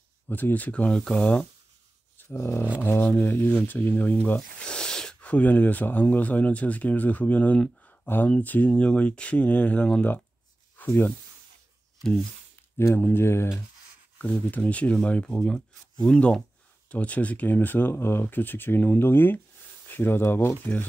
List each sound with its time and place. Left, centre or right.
0.3 s speech: left
2.2 s speech: left
12.7 s speech: left
14.1 s speech: centre